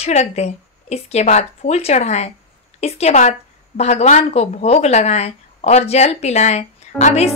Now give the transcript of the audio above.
छिड़क दें। इसके बाद फूल चढ़ाएं। इसके बाद भगवान को भोग लगाएं और जल पिलाएं। अब इस